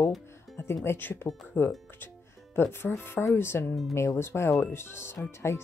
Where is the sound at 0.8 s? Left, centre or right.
Left.